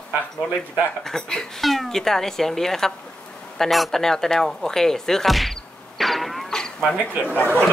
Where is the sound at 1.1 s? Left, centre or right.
Centre.